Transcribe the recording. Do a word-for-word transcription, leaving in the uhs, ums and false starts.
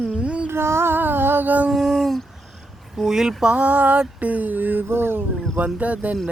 ராகம், குயில் பாட்டு ஓ வந்ததென்ன.